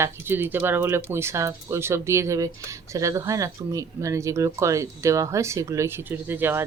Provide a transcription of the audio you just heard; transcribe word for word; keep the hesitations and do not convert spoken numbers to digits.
কিছু দিতে পারো বলে পুঁই শাক ওইসব দিয়ে দেবে, সেটা তো হয় না। তুমি মানে যেগুলো করে দেওয়া হয় সেগুলোই খিচুড়িতে যাওয়া।